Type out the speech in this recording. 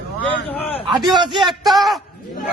આદિવાસી એકતા.